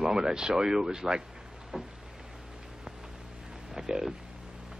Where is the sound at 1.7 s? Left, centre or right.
Centre.